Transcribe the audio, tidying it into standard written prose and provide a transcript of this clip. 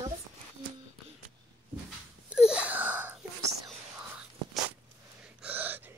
You're so hot.